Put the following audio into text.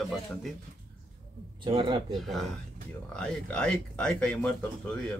Bastantito. Se va rápido también. Ay, Dios, ay, caí muerto el otro día.